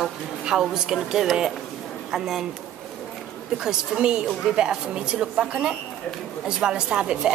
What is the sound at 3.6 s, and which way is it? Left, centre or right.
A woman's voice, centre.